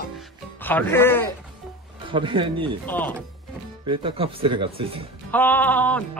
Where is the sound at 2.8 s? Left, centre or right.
Centre.